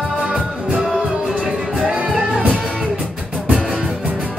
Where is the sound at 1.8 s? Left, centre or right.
Right.